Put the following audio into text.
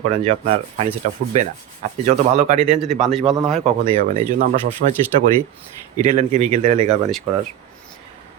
করেন যে আপনার ফার্নিচারটা ফুটবে না। আপনি যত ভালো কাটি দেন, যদি বার্নিশ ভালো না হয় কখনোই হবে না। এই জন্য আমরা সবসময় চেষ্টা করি ইটালিয়ান কেমিক্যাল দিয়ে লেকার বার্নিশ করার।